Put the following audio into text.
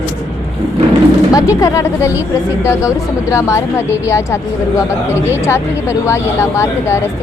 ಮಧ್ಯ ಕರ್ನಾಟಕದಲ್ಲಿ ಪ್ರಸಿದ್ಧ ಗೌರಸಮುದ್ರ ಮಾರಮ್ಮ ದೇವಿಯ ಜಾತ್ರೆಗೆ ಬರುವ ಭಕ್ತರಿಗೆ ಜಾತ್ರೆಗೆ ಬರುವ ಎಲ್ಲ ಮಾರ್ಗದ ರಸ್ತೆ.